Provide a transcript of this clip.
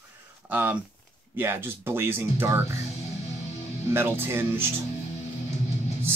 Yeah, just blazing dark, metal-tinged.